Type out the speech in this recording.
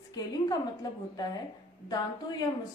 Scaling का मतलब होता है दांतों या।